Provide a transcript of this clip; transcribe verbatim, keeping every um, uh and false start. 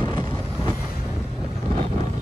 (no speech)